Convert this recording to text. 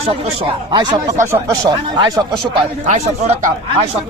1700, আয় 17 কয় 1700, আয় 1700 কয়, আয় 17 টাকা, আয় 17।